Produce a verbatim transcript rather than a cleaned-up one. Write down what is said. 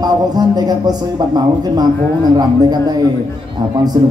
เป๋าของท่านนะครับก็ซื้อบัตรเหมาขึ้นมาโค้งนางรำนะครับได้ความสนุก